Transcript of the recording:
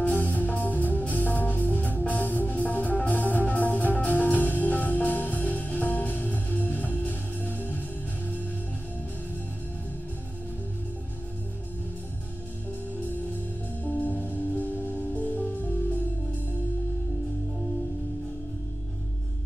(no speech)